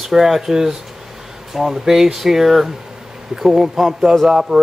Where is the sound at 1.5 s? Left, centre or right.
Centre.